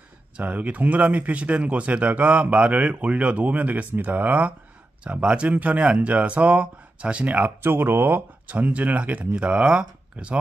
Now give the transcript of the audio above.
자, 여기 동그라미 표시된 곳에다가 말을 올려 놓으면 되겠습니다. 자, 맞은편에 앉아서 자신의 앞쪽으로 전진을 하게 됩니다. 그래서